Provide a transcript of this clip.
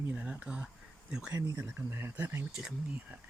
มีอะไรแล้วก็เดี๋ยวแค่นี้กันแล้วกันนะฮะถ้าใครไว้เจอกันพรุ่งนี้ฮะ